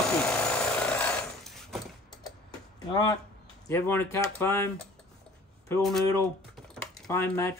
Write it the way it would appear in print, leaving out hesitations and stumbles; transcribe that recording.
Alright, you ever want to cut foam, pool noodle, foam match.